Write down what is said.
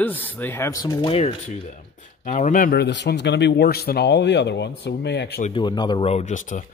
They have some wear to them. Now remember, this one's going to be worse than all of the other ones, so we may actually do another row just to